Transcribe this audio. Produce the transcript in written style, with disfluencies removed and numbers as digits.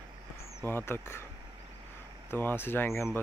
वहाँ तक, तो वहाँ से जाएंगे हम बस।